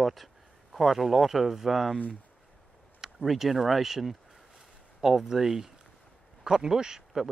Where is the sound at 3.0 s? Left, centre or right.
Centre.